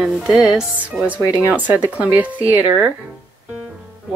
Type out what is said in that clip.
And this was waiting outside the Columbia Theater.